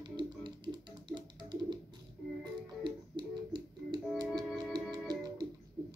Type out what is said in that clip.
(no speech)